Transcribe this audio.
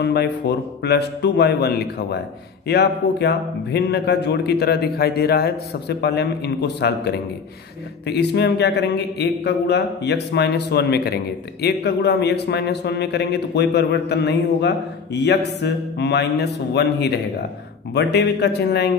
1/4 plus 2/1 लिखा हुआ है। ये आपको क्या भिन्न का जोड़ की तरह दिखाई दे रहा है। तो सबसे पहले हम इनको सॉल्व करेंगे। तो इसमें हम क्या करेंगे, एक का गुणा x minus 1 में करेंगे। तो एक का गुणा हम x minus 1 में करेंगे तो कोई परिवर्तन नहीं होगा, x minus 1 ही रहेगा। बटे का चिन्ह लाएंगे।